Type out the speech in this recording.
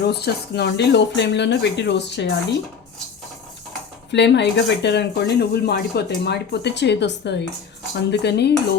Roast చేసుకుందాం అండి. లో ఫ్లేమ్లోనే పెట్టి రోస్ట్ చేయాలి. ఫ్లేమ్ హైగా పెట్టారనుకోండి నువ్వులు మాడిపోతాయి, మాడిపోతే చేదు వస్తాయి. అందుకని లో